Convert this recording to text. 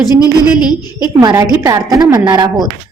गुरुजींनी लिहिलेली एक मराठी प्रार्थना म्हणणार आहोत.